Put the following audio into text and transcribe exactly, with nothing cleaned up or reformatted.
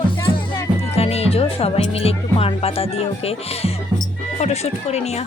এখানে এই যে সবাই মিলে একটু পান পাতা দিয়ে ওকে ফটোশ্যুট করে নেওয়া।